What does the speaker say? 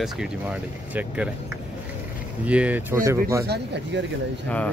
इसकी डिमांड है, चेक करें। ये छोटे व्यापारी, हाँ।